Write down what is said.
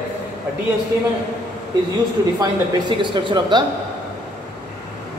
A DSTM is used to define the basic structure of the